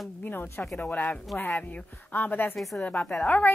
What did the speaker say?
You know, chuck it or whatever, what have you. But that's basically about that. All right.